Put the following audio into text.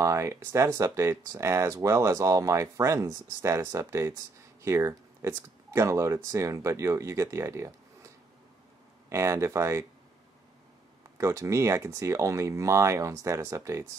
My status updates as well as all my friends' status updates here. It's gonna load it soon, but you get the idea. And if I go to me, I can see only my own status updates.